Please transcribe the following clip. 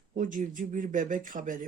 Bu civciv bir bebek haberi.